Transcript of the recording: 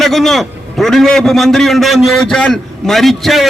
നടക്കുന്നു. തൊഴിൽ വകുപ്പ് മന്ത്രിയുണ്ടോ എന്ന് ചോദിച്ചാൽ മരിച്ച.